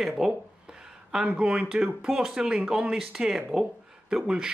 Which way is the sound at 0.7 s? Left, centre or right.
Centre.